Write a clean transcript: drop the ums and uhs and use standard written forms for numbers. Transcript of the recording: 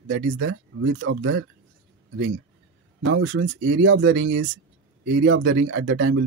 That is the width of the ring. Now students, area of the ring is, area of the ring at the time will